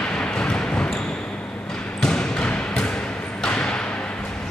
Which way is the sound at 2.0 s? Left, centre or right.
Centre.